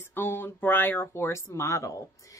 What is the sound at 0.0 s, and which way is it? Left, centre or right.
Speech, left.